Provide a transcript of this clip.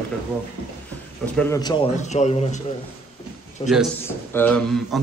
Okay, well, that's better than Charles. Charles, you want to? Yes.